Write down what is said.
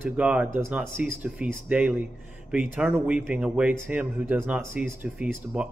To God does not cease to feast daily, but eternal weeping awaits him who does not cease to feast.